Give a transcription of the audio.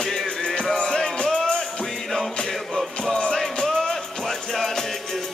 Give it up. Say what? We don't give a fuck. Say what? What y'all niggas?